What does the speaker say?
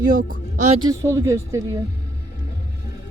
Yok. Acil solu gösteriyor.